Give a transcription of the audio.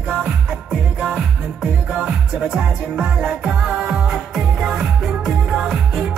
아 뜨거 눈 뜨거 제발 자지 말라고. 아 뜨거 눈 뜨거.